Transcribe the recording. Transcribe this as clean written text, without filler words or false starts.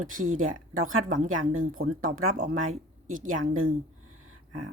ทีเนี่ยเราคาดหวังอย่างหนึ่งผลตอบรับออกมาอีกอย่างหนึ่ง